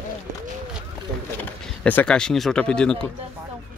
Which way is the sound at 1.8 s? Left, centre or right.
Centre.